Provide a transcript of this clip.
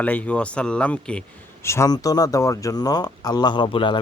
আলাইহি ওয়াসাল্লামকে সান্ত্বনা দেওয়ার জন্য আল্লাহ রাব্বুল আলামিন।